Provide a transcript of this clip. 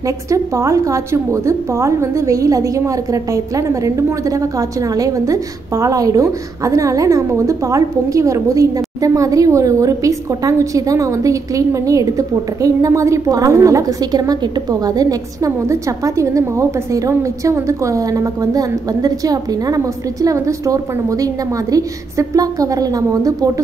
Next பால் காய்ச்சும் போது பால் வந்து வெயில் அதிகமாக இருக்கிற டயத்தில் நம்ம 2-3 தடவை காய்ச்சினாலே வந்து பாலாயிடும். அதனால நாம் வந்து பால் பொங்கி வரும்போது இந்த மாதிரி ஒரு பீஸ் கொட்டாங்குச்சி தான் நான் வந்து க்ளீன் பண்ணி எடுத்து போட்டிருக்கேன். இந்த மாதிரி போடுறதுனால நமக்கு சீக்கிரமாக கெட்டு போகாது. நெக்ஸ்ட் நம்ம வந்து சப்பாத்தி வந்து மாவு பிசைகிறோம். மிச்சம் வந்து நமக்கு வந்து வந்துருச்சு அப்படின்னா நம்ம ஃப்ரிட்ஜில் வந்து ஸ்டோர் பண்ணும்போது இந்த மாதிரி ஜிப்லாக் கவரில் நம்ம வந்து போட்டு